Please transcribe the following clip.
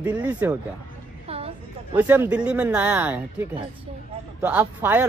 दिल्ली से हो क्या? हाँ। वैसे हम दिल्ली में नया आए हैं, ठीक है? अच्छा। तो आप फायर।